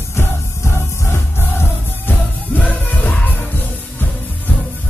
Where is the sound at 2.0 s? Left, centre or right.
Left.